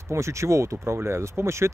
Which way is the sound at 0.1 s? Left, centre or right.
Right.